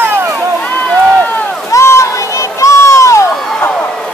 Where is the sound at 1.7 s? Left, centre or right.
Left.